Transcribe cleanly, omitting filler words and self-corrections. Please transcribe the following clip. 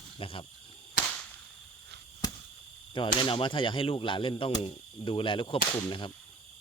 นะครับ ก็แนะนำว่าถ้าอยากให้ลูกหลานเล่นต้องดูแลและควบคุมนะครับ